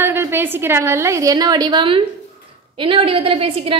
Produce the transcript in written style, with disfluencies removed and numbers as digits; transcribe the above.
பேசிக்கிறாங்கல்ல, இது என்ன வடிவம்? என்ன வடிவத்தில் பேசிக்கிறாங்க?